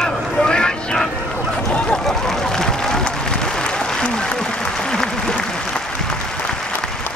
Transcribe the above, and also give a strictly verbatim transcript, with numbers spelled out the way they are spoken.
お願いします。